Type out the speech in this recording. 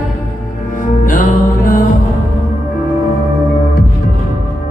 No, no.